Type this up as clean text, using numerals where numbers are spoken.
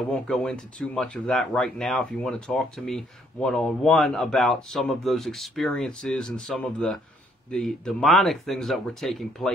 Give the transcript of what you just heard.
I won't go into too much of that right now. If you want to talk to me one-on-one about some of those experiences and some of the demonic things that were taking place.